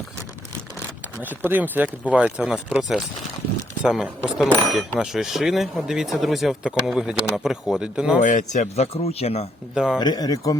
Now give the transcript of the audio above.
Значить, подивимося, як відбувається у нас процес саме постановки нашої шини. От дивіться, друзі, в такому вигляді вона приходить до нас. Ой, цепь закручена. Да.